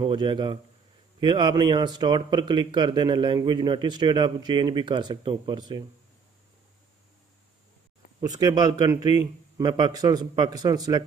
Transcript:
हो जाएगा। फिर आपने यहाँ स्टार्ट पर क्लिक कर देना। Language United state आप चेंज भी कर सकते हो ऊपर से। उसके बाद कंट्री मैं पाकिस्तान सेलेक्ट।